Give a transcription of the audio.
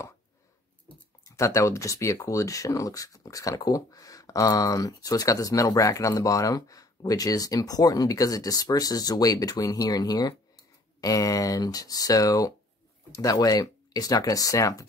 I thought that would just be a cool addition. It looks kind of cool. So it's got this metal bracket on the bottom, which is important because it disperses the weight between here and here. And so that way it's not going to snap.